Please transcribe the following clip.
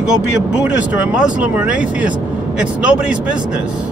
Go be a Buddhist or a Muslim or an atheist. It's nobody's business.